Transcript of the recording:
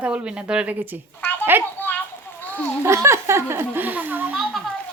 কথা বলবি না, ধরে রেখেছি। এই।